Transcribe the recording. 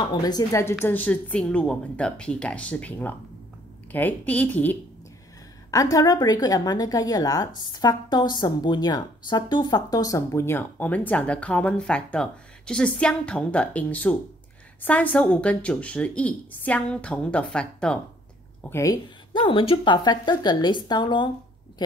我们现在就正式进入我们的批改视频了。OK，第一题，Antara berikut yang manakah ialah faktor sembunyi? Satu faktor sembunyi，我们讲的 common factor 就是相同的因素。35跟91相同的 factor，OK，那我们就把 factor 给 list down 咯。